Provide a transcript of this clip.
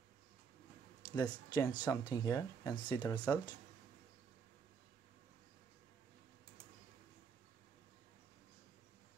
Let's change something here and see the result.